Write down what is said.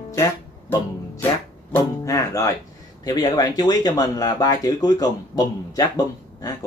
Chát bùm chát bùm ha. Rồi thì bây giờ các bạn chú ý cho mình là ba chữ cuối cùng bùm chát bùm.